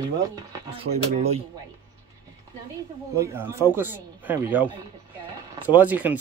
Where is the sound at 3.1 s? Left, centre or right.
Centre.